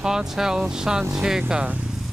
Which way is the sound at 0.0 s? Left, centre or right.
Centre.